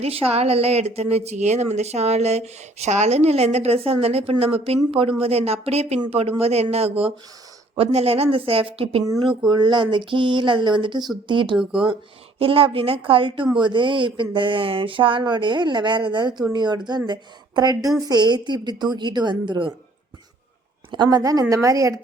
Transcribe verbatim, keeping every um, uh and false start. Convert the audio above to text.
ஷாலெல்லாம் எடுத்தேன்னு வச்சுக்கேன், நம்ம இந்த ஷாலு ஷாலுன்னு இல்லை, எந்த ட்ரெஸ்ஸாக இருந்தாலும் இப்போ நம்ம பின் போடும்போது என்ன, அப்படியே பின் போடும்போது என்ன ஆகும்? ஒன்றும் இல்லைன்னா அந்த சேஃப்டி பின்னுக்குள்ளே அந்த கீழே அதில் வந்துட்டு சுற்றிட்டு இருக்கும். இல்லை அப்படின்னா கழட்டும் போது இப்போ இந்த ஷாலோடையோ இல்லை வேறு ஏதாவது துணியோடதோ அந்த த்ரெட்டும் சேர்த்து இப்படி தூக்கிட்டு வந்துடும். ஆமாம் தானே? இந்த மாதிரி இடத்துல.